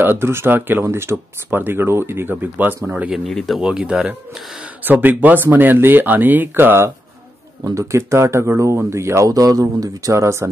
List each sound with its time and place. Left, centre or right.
0.0 s speech: right
3.3 s speech: centre
3.5 s speech: centre; by 6.9 s right
7.6 s speech: right
9.3 s speech: right